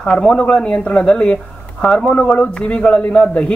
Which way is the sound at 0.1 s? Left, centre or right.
Centre.